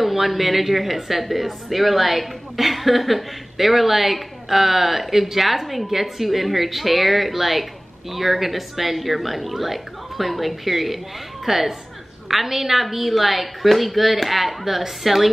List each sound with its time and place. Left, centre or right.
0.0 s a woman's voice: centre